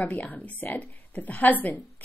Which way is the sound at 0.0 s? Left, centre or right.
Left.